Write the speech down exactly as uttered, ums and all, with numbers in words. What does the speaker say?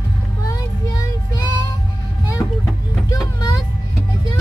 Un poquito más.